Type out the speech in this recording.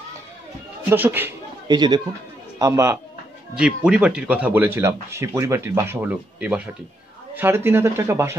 দর্শক, এই যে দেখুন, আমরা যে পরিবারটির কথা বলেছিলাম সেই পরিবারটির বাসা হলো এই বাসাটি। ৩,৫০০ টাকা বাসা।